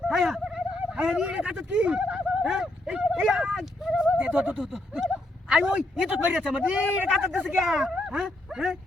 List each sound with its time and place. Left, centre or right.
0.1 s a man's voice: centre
3.9 s a man's voice: centre
7.4 s speech: centre
8.0 s dog: centre